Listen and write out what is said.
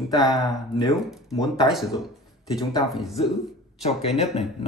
Chúng ta nếu muốn tái sử dụng thì chúng ta phải giữ cho cái nếp này.